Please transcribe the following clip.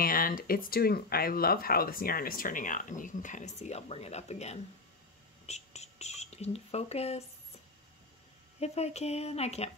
And it's doing, I love how this yarn is turning out, and you can kind of see, I'll bring it up again. Into focus. If I can, I can't.